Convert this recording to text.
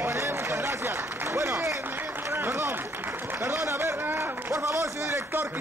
Muchas gracias. Bueno, perdón, a ver, por favor, señor director.